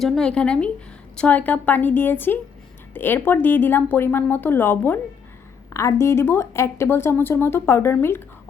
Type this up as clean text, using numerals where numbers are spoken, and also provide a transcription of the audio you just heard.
জন্য এখানে আমি 6 কাপ পানি দিয়েছি। এরপর দিয়ে দিলাম পরিমাণ মতো লবণ, আর দিয়ে দিব 1 টেবিল চামচের মতো পাউডার মিল্ক।